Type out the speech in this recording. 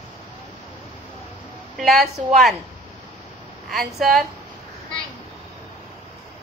Plus 1. Answer? 9.